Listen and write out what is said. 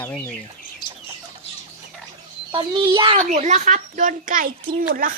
ไม่มี ตอนนี้หญ้าหมดแล้วครับ โดนไก่กินหมดแล้ว